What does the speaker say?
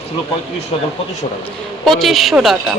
ছিল 3500, এখন 2500 টাকা। 2500 টাকা।